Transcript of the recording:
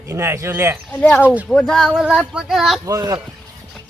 નાખ્યો લે. અલે આ ઊભો થા હવે, લાય પકડ હાથ. પકડ.